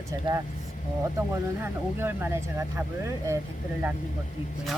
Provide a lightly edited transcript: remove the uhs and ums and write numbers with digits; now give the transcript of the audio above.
제가 어떤 거는 한 5개월 만에 제가 답을 댓글을 남긴 것도 있고요.